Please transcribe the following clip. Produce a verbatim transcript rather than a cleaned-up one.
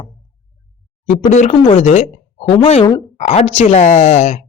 இப்படி இருக்கும் பொழுது ஹுமாயூன் ஆட்சியில்.